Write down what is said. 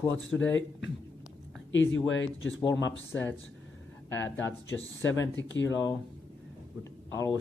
Squats today, easy weight, just warm up sets. That's just 70 kilo with always.